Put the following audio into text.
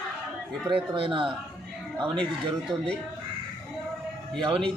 విపరీతమైన అవినీతి జరుగుతుంది. ఈ అవినీతి.